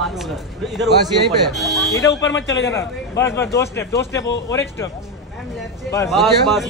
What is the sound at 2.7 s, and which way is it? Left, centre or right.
A man's voice, centre.